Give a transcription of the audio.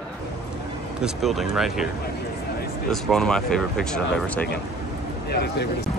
This building right here. This is one of my favorite pictures I've ever taken.